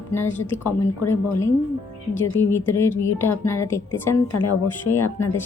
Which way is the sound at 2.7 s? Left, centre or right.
Centre.